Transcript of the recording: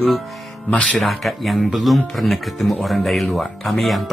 Masyarakat yang belum pernah ketemu orang dari luar. Kami yang